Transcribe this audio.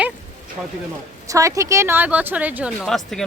6 থেকে 9। 6 থেকে 9 বছরের জন্য। 5 থেকে।